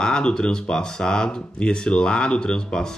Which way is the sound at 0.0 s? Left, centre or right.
Centre.